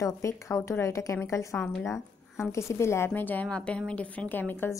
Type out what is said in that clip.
Topic how to write a chemical formula. हम किसी भी लैब में जाएं, वहाँ पे हमें डिफरेंट केमिकल्स।